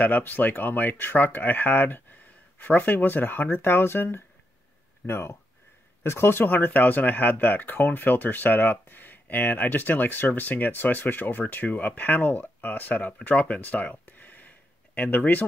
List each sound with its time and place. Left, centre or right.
0.0 s speech: left